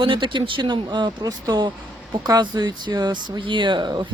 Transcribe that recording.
Вони таким чином просто показують своє.